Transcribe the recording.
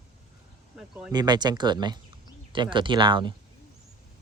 มีใบแจ้งเกิดไหม แจ้งเกิดที่ลาวนี่